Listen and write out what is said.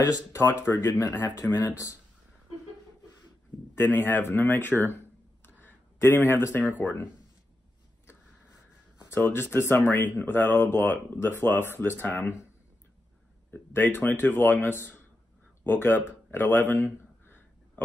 I just talked for a good minute and a half, 2 minutes. Didn't even have, let me make sure. Didn't even have this thing recording. So just the summary, without all the fluff this time. Day 22 of Vlogmas. Woke up at 11.